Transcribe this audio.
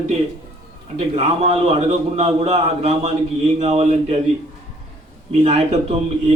అంటే గ్రామాలు అడగకున్నా కూడా ఆ గ్రామానికి ఏం కావాలంటే అది మీ నాయకత్వం ఏ.